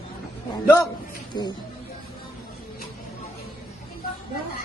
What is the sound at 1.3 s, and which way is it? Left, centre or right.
Speech, centre.